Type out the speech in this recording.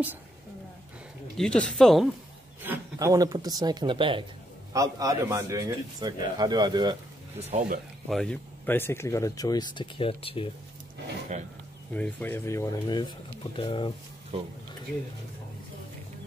You just film. I want to put the snake in the bag. I don't mind doing it. It's okay. How do I do it? Just hold it. Well, you basically got a joystick here to move wherever you want to move, up or down. Cool.